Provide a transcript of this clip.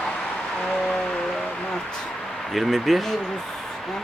Mart. 21. Nevruz. Ha?